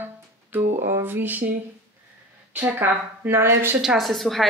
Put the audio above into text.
Tu o, wisi. Czeka na lepsze czasy, słuchaj.